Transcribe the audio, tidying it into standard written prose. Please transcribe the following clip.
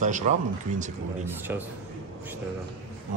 Считаешь равным Квинси Клаудиньо? Сейчас считаю, да.